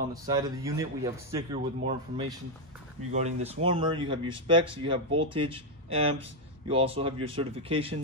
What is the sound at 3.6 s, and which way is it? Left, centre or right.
Speech, centre.